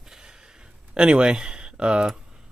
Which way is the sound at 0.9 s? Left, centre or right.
Right.